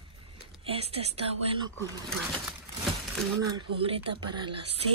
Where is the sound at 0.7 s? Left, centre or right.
Right.